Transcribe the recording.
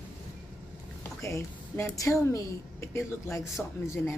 Okay, now tell me if it looked like something is in that.